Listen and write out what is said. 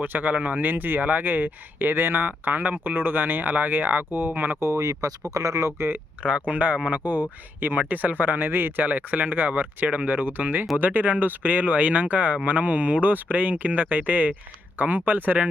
పోషకాలను అందించి, అలాగే ఏదైనా కాండం కుళ్ళుడు కానీ, అలాగే ఆకు మనకు ఈ పసుపు కలర్లోకి రాకుండా మనకు ఈ మట్టి సల్ఫర్ అనేది చాలా ఎక్సలెంట్గా వర్క్ చేయడం జరుగుతుంది. మొదటి 2 స్ప్రేలు అయినాక మనము మూడో స్ప్రేయింగ్ కిందకైతే కంపల్సరీ.